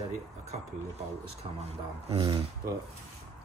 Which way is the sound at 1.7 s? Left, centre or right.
Centre.